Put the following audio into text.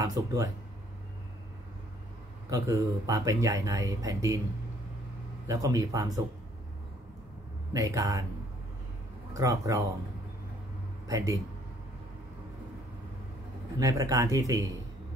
ามสุขด้วย ก็คือความเป็นใหญ่ในแผ่นดิน แล้วก็มีความสุข ในการ ครอบครอง แผ่นดิน ในประการที่สี่